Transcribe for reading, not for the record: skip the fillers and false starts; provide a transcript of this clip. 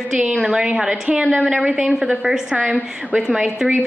And learning how to tandem and everything for the first time with my 3